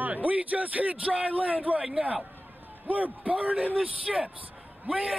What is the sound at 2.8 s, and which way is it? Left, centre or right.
A man's voice, right.